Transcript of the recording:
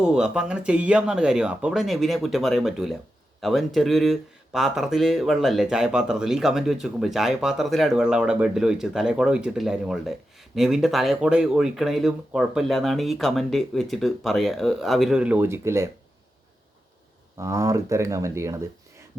അപ്പം അങ്ങനെ ചെയ്യാമെന്നാണ് കാര്യം. അപ്പോൾ ഇവിടെ നെവിനെ കുറ്റം പറയാൻ പറ്റൂല. അവൻ ചെറിയൊരു പാത്രത്തിൽ വെള്ളമല്ലേ, ചായപാത്രത്തിൽ ഈ കമൻറ്റ് വെച്ച് നോക്കുമ്പോൾ ചായപാത്രത്തിലാണ് വെള്ളം അവിടെ ബെഡിൽ ഒഴിച്ച്, തലയിൽ കൂടെ ഒഴിച്ചിട്ടില്ല അനുമോളുടെ. നെവിന്റെ തലയിൽ കൂടെ ഒഴിക്കണേലും കുഴപ്പമില്ല എന്നാണ് ഈ കമൻറ്റ് വെച്ചിട്ട് പറയുക അവരുടെ ഒരു ലോജിക്ക് അല്ലേ. ആറിത്തരം കമൻറ്റ് ചെയ്യണത്.